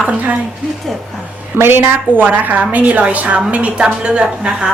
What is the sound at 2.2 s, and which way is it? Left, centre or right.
A woman's voice, right.